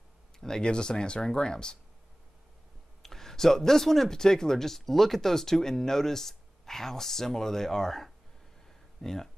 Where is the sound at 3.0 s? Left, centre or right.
Centre.